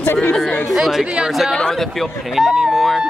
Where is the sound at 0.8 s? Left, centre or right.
Centre.